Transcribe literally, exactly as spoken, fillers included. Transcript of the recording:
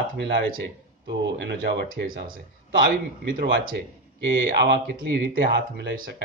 મિલાવે છે, તો એનો જવાબ અઠ્યાવીસ આવશે. તો આવી મિત્રો વાત છે કે આવા કેટલી રીતે હાથ મિલાવી શકાય.